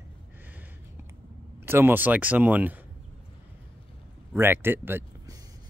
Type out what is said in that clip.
It's almost like someone wrecked it, but.